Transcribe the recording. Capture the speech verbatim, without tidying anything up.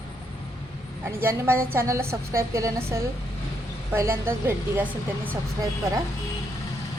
आणि ज्यांनी माझ्या चॅनलला सबस्क्राईब केलं नसेल, पहिल्यांदाच भेट दिली असेल, त्यांनी सबस्क्राईब करा.